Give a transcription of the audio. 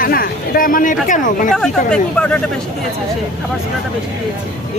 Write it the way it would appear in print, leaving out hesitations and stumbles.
না, এটা মানে এটা কেন, মানে কি কারণে? বেকিং পাউডারটা বেশি দিয়েছে সে, খাবার সোডাটা বেশি দিয়েছে।